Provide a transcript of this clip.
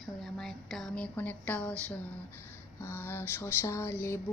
ওই আমি এখন একটা শসা, লেবু।